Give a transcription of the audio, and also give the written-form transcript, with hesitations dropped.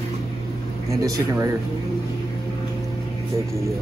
And this chicken right here. Thank you.